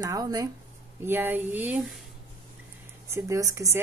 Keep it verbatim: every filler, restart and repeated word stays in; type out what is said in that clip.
Né? E aí, se Deus quiser,